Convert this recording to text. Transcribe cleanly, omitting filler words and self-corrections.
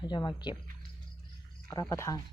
เราจะมาเก็บรับประทาน